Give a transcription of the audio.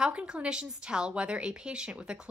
How can clinicians tell whether a patient with a